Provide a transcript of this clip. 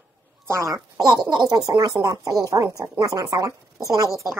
See how they are. But yeah, if you can get these joints sort of nice and sort of uniform and sort of nice amount of solder, this will enable you to do the